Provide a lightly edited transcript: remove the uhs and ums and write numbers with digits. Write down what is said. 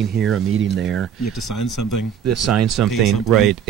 Here, a meeting there. You have to sign something. To sign something, right.